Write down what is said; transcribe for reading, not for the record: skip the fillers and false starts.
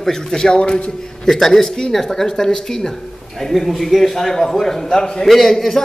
Pues usted se ahorra, está en esquina, esta casa está en esquina. Ahí mismo si quiere sale para afuera a sentarse. Mire, esa.